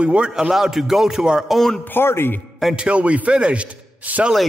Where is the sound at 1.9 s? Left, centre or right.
Left.